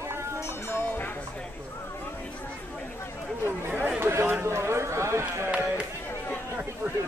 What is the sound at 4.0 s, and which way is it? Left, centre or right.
A man's voice, right.